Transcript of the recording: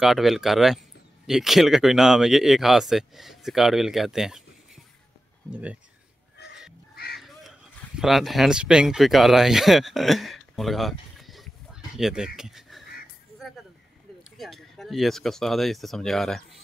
कार्टवेल कर रहा है। ये खेल का कोई नाम है, ये एक हाथ से इसे कार्टवेल कहते हैं। ये देख, front hand spring पे कर रहा है ये लगा, ये देख के ये इसका स्वाद है, इससे समझ आ रहा है।